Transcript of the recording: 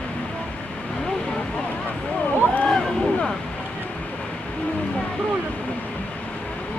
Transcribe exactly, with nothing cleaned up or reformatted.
어머나. 어머, 끌어올렸어.